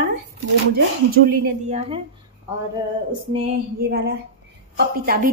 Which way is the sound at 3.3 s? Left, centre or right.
Right.